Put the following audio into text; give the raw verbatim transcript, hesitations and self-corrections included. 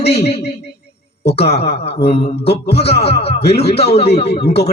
ఒక ఉమ్, గొప్పగా వెలుగుతా ఉంది. ఇంకొకటి.